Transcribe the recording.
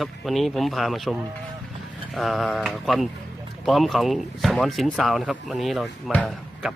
ครับวันนี้ผมพามาชม ความพร้อมของสมรสินสาวนะครับ วันนี้เรามากับ